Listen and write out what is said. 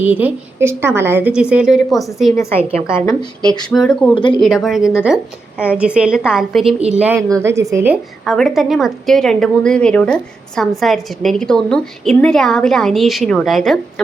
തീരെ ഇഷ്ടമല്ല. അതായത് ജിസേലിന്റെ ഒരു പൊസസീവ്നെസ് ആയിരിക്കാം. കാരണം ലക്ഷ്മിയോട് കൂടുതൽ ഇടപഴകുന്നത് ജിസേലിന് താല്പര്യം ഇല്ല എന്നത് ജിസേൽ അവിടെ തന്നെ മറ്റ് 2-3 പേരോട് സംസാരിച്ചിട്ടുണ്ട്. എനിക്ക് തോന്നുന്നു ഇന്ന് രാവിലെ അനീഷിനോട്, അതായത്